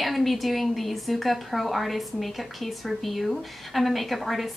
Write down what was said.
I'm going to be doing the Zuca Pro Artist Makeup Case Review. I'm a makeup artist.